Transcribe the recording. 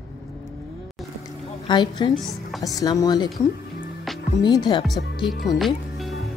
Hi friends, अस्सलाम वालेकुम। उम्मीद है आप सब ठीक होंगे।